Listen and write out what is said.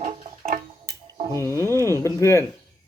เพื่อนๆ